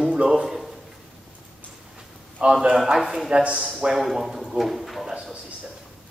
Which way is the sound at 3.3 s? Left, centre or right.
Right.